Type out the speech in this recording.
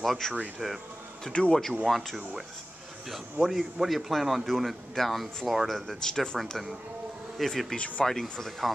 Luxury to do what you want to with. Yeah. What do you plan on doing it down in Florida that's different than if you'd be fighting for the